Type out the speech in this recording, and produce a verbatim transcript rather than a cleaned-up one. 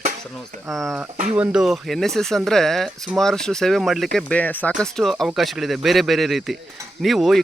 Sir ನಮಸ್ತೆ. ಆ, ಈ ಒಂದು N S S ಅಂದರೆ ಸುಮಾರಷ್ಟು ಸೇವೆ ಮಾಡಲಿಕ್ಕೆ ಬೇ ಸಾಕಷ್ಟು ಅವಕಾಶಗಳಿದೆ ಬೇರೆ ಬೇರೆ ರೀತಿ. ನೀವು ಈ.